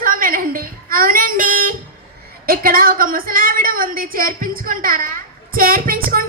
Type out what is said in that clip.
హోమేనండి. అవునండి. ఇక్కడ ఒక ముసలావిడ ఉంది, చేర్పించుకుంటారా? చేర్పించుకుంటాం.